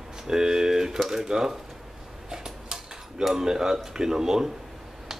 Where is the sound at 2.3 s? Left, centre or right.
Centre.